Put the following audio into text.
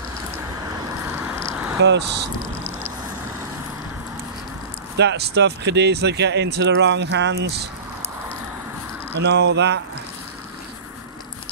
Because that stuff could easily get into the wrong hands and all that.